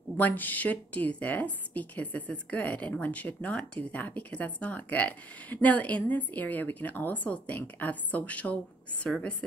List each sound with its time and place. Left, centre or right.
0.2 s a woman's voice: left